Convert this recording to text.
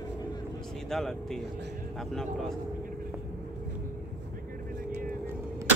सीधा लगती है अपना क्रॉस।